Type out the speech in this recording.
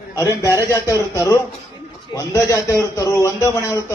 ಅವ್ರೇನ್ ಬೇರೆ ಜಾತಿಯವ್ರು ಇರ್ತಾರು? ಒಂದ ಜಾತಿಯವ್ರು ಇರ್ತಾರು, ಒಂದ ಮನೆಯವ್ರು ಇರ್ತಾರು.